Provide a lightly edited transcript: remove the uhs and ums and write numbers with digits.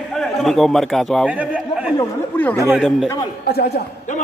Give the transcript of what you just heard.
Di ko marquage, waaw. Di ngay dem de.